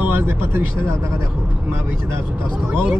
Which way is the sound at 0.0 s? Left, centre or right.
Right.